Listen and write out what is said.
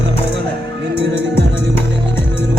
പോകണേ. നിന്നിഴലും തണലുമില്ലെങ്കിൽ.